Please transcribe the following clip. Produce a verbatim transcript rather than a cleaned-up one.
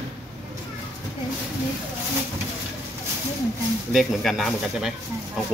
เล็กเหมือนกัน เลขเหมือนกันน้ำเหมือนกันใช่ไหม ใช่ค่ะ